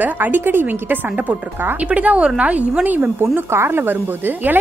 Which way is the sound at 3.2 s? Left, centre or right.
Right.